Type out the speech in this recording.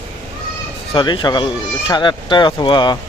sorry সকাল 8:30টায় অথবা